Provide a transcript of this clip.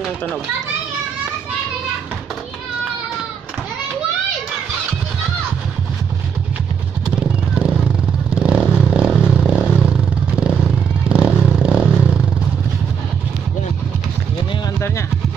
Yung tunog. Yan. Yan na yung andar niya.